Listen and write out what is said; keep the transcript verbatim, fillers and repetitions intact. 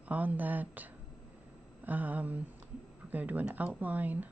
On that, um, we're gonna do an outline.